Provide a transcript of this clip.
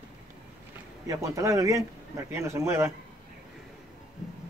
Y apuntalarlo bien para que ya no se mueva.